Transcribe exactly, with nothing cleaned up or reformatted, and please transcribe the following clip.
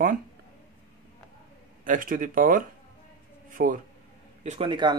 Upon x to the power four. इसको निकालना।